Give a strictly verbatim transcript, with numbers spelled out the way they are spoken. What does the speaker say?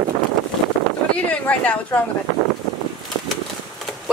So what are you doing right now? What's wrong with it?